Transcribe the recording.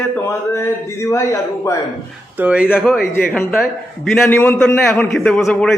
তোমাদের দিদিভাই আর রূপায়ণ। তো এই দেখো, এই যে এখানটায় বিনা নিমন্ত্রণে এখন খেতে বসে পড়ে।